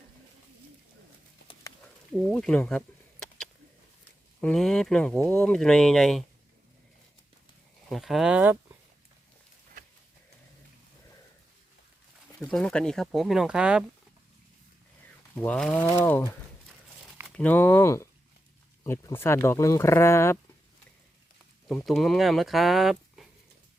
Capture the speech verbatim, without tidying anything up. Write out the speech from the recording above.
อู้ยพี่น้องครับ ตรงนี้พี่น้องผมมีตัวใหญ่ๆนะครับ ไปเบิ่งน้ำกันอีกครับผมพี่น้องครับ ว้าว พี่น้อง เห็ดผึ่งซาดดอกหนึ่งครับ ตุ่มๆงามๆนะครับ